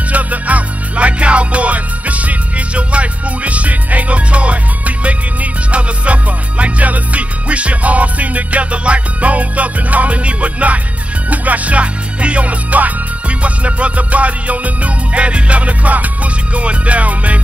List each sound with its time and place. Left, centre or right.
0.1 s music: right